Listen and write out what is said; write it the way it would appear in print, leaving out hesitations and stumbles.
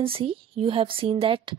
See, you have seen that.